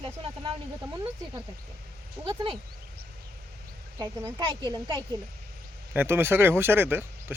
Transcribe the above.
आपल्या सुनाचं नाव निघतं म्हणूनच हे करतात ते, उगाच नाही. काय ते म्हण, काय केलं आणि काय केलं. नाही, तुम्ही सगळे हुशार आहेत.